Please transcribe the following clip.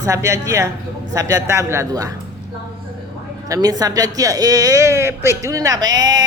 စာပြကြည့်စာပြတပြီလားသူอ่ะသမီးစာပြကြည့်အေးပေတူနေတာပဲ။